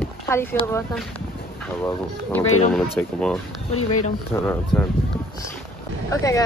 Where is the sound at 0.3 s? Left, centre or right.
Centre.